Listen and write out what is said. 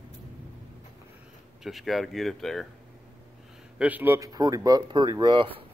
Just got to get it there. This looks pretty rough.